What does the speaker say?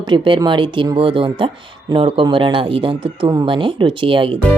Prepare ಮಾಡಿ ತಿನ್ಬೋದು ಅಂತ ನೋಡ್ಕೊಂಬರೋಣ. ಇದಂತೂ ತುಂಬಾ ರುಚಿಯಾಗಿದೆ.